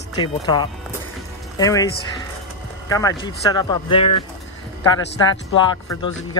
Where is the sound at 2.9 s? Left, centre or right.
Centre.